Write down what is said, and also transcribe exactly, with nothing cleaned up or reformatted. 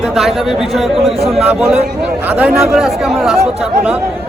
দায় দাবির বিষয়ে কোনো কিছু না বলে, আদায় না করে আজকে আমরা রাজপথ ছাড়বো না।